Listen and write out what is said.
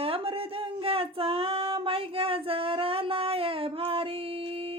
मृदुंगाचा बाई गजरलाय भारी.